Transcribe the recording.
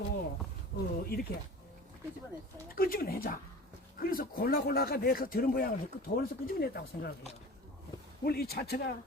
이렇게 끄집어냈어요. 끄집어내자. 그래서 골라 골라가 내가 저런 모양을 돌에서 끄집어냈다고 생각해요. 원래 이 자체가.